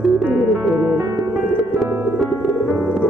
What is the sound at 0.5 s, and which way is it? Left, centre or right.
Music, centre.